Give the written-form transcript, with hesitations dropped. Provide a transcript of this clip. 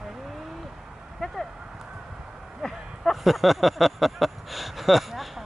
Ready? Catch it. Yeah.